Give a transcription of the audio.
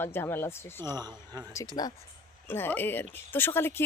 ঝামেলা সৃষ্টি, ঠিক না? হ্যাঁ, এই আর কি। তো সকালে কি